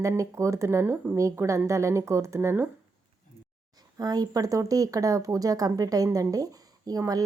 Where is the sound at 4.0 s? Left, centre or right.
Right.